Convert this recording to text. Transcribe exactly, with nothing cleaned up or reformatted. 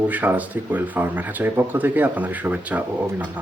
শাহরাস্তি কোয়েল ফার্মের হ্যাচারির পক্ষ থেকে আপনাদের শুভেচ্ছা ও অভিনন্দন।